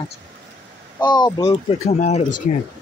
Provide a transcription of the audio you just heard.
Oh, blooper, come out of this can.